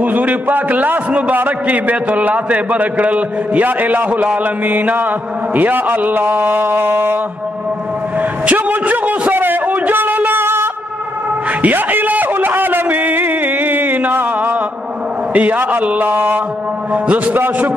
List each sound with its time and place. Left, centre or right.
0.0 s a man's voice: right
8.2 s a sound: right
15.3 s a man's voice: right